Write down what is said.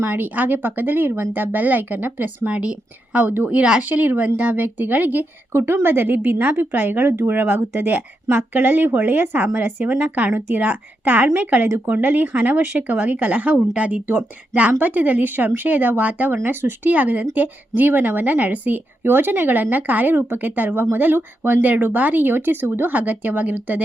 ಮಾಡಿ, ಹಾಗೆ ಪಕ್ಕದಲ್ಲಿ ಇರುವಂಥ ಬೆಲ್ ಐಕನ್ನ ಪ್ರೆಸ್ ಮಾಡಿ. ಹೌದು, ಈ ರಾಶಿಯಲ್ಲಿರುವಂತಹ ವ್ಯಕ್ತಿಗಳಿಗೆ ಕುಟುಂಬದಲ್ಲಿ ಭಿನ್ನಾಭಿಪ್ರಾಯಗಳು ದೂರವಾಗುತ್ತದೆ. ಮಕ್ಕಳಲ್ಲಿ ಒಳ್ಳೆಯ ಸಾಮರಸ್ಯವನ್ನು ಕಾಣುತ್ತೀರಾ. ತಾಳ್ಮೆ ಕಳೆದುಕೊಂಡಲ್ಲಿ ಅನವಶ್ಯಕವಾಗಿ ಕಲಹ ಉಂಟಾದೀತು. ದಾಂಪತ್ಯದಲ್ಲಿ ಸಂಶಯದ ವಾತಾವರಣ ಸೃಷ್ಟಿಯಾಗದಂತೆ ಜೀವನವನ್ನು ನಡೆಸಿ. ಯೋಜನೆಗಳನ್ನು ಕಾರ್ಯರೂಪಕ್ಕೆ ತರುವ ಮೊದಲು ಒಂದೆರಡು ಬಾರಿ ಯೋಚಿಸುವುದು ಅಗತ್ಯವಾಗಿರುತ್ತದೆ.